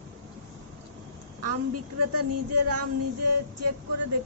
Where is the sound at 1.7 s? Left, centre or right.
Right.